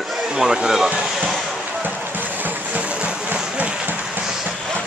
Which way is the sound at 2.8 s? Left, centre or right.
Right.